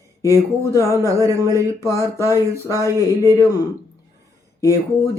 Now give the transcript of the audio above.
യഹൂദ നഗരങ്ങളിൽ പാർത്ത ഇസ്രായേല്യരും.